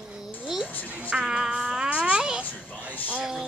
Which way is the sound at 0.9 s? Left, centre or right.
Right.